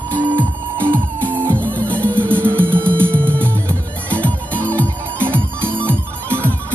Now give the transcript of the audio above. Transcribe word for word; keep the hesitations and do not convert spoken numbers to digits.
(no speech)